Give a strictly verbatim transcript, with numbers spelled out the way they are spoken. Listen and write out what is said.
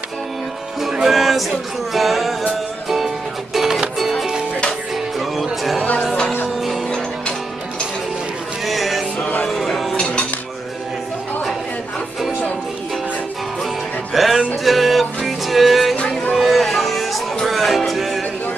Who wears the crown? Go down in Norway. And every day is the right day.